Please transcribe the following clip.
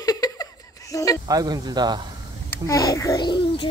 아이고 힘들다. 아이고 힘들다.